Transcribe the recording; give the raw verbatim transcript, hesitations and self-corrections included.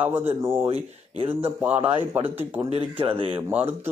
நோய் இருந்த பாடாய் படுத்திக் கொண்டிருக்கிறது. மருத்துவ.